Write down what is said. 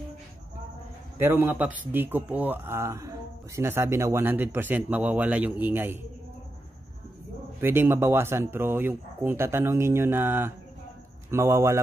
Pero mga paps, di ko po sinasabi na 100% mawawala yung ingay. Pwedeng mabawasan, pero yung kung tatanungin nyo na mawawala.